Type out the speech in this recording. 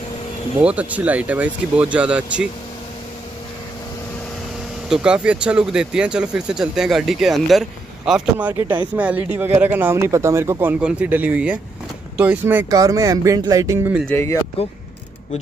बहुत अच्छी लाइट है भाई इसकी, बहुत ज़्यादा अच्छी, तो काफ़ी अच्छा लुक देती है। चलो फिर से चलते हैं गाड़ी के अंदर। आफ्टर मार्केट है, इसमें एलईडी वगैरह का नाम नहीं पता मेरे को कौन कौन सी डली हुई है। तो इसमें कार में एम्बिएंट लाइटिंग भी मिल जाएगी आपको। वो।